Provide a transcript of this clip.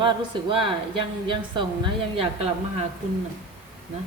ว่ารู้สึกว่ายังส่งนะยังอยากกลับมาหาคุณนะ